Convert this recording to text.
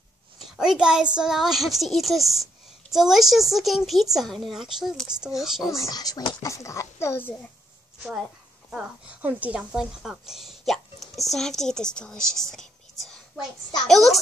Alright guys, so now I have to eat this delicious looking pizza, and it actually looks delicious. Oh my gosh, wait, I forgot. That was there. What? Oh, Humpty Dumpling. Oh, yeah. So I have to eat this delicious looking pizza. Wait, stop. It looks